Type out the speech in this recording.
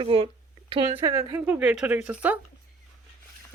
그리고 돈 세는 행복에 젖어 있었어?